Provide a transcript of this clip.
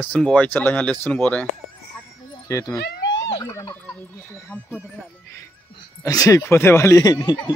लहसुन बोआई चल रही है, यहाँ लहसुन बो रहे हैं खेत में। अच्छा, खोदे वाली है नहीं।